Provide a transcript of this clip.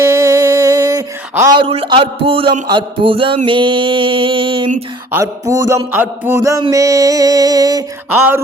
அருள் அற்புதம் அற்புதமே, அற்புதம் அற்புதமே.